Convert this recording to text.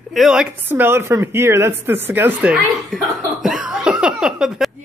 Ew, I can smell it from here. That's disgusting. I know.